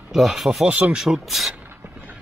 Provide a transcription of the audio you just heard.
Der Verfassungsschutz.